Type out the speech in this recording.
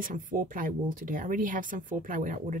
Some 4-ply wool today. I already have some 4-ply wool I ordered.